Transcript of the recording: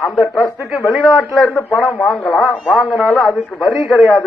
அந்த ட்ரஸ்டுக்கு வெளிநாட்டுல இருந்து பணம் வாங்கலாம், வாங்கினாலும் அதுக்கு வரி கிடையாது.